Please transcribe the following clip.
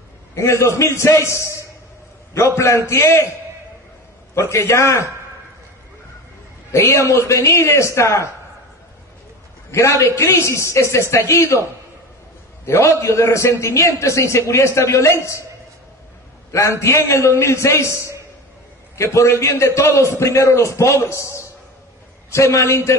En el 2006 yo planteé, porque ya veíamos venir esta grave crisis, este estallido de odio, de resentimiento, esta inseguridad, esta violencia. Planteé en el 2006 que por el bien de todos, primero los pobres. Se malinterpretó.